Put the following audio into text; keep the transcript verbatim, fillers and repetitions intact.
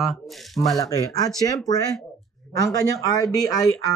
Malaki. At syempre, ang kanyang R D I.